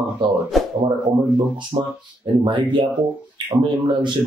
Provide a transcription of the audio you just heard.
માંગતા હોય, અમારા કોમેન્ટ બોક્સમાં એની માહિતી આપો, અમે એમના વિશે.